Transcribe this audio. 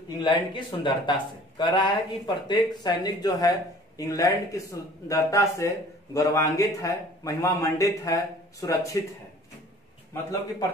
England की सुंदरता से। कह रहा है कि प्रत्येक सैनिक जो है इंग्लैंड की सुंदरता से गौरवान्वित है, महिमा मंडित है, सुरक्षित है। मतलब कि।